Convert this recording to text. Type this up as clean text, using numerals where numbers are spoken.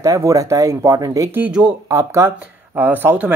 है वो रहता है इंपॉर्टेंट डे कि जो आपका साउथ।